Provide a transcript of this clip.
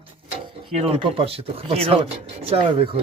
Chirurg. I popatrzcie, to chyba całe wychodzi.